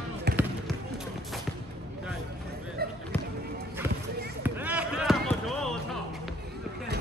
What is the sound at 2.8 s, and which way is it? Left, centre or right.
Basketball bounce, right.